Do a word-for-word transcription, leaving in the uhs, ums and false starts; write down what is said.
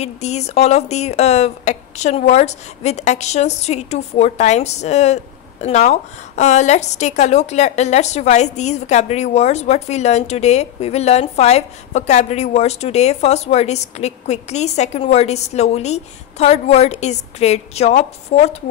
These all of the uh, action words with actions three to four times. Uh, now uh, let's take a look. Let, let's revise these vocabulary words what we learned today. We will learn five vocabulary words today. First word is click quickly, second word is slowly, third word is great job, fourth.